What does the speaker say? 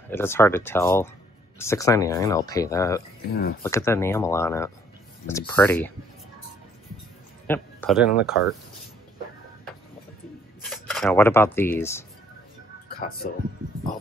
It is hard to tell. $6.99, I'll pay that. Yeah. Look at the enamel on it. It's pretty. Yep, put it in the cart. Now, what about these? Picasso. Oh,